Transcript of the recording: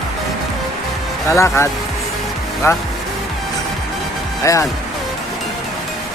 Lalakad. Ba? Ayan.